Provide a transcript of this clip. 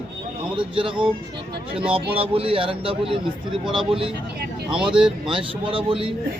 আমাদের যেরকম সে নপড়া বলি, এরেন্ডা বলি, মিস্ত্রি পড়া বলি, আমাদের মাইশপাড়া বলি,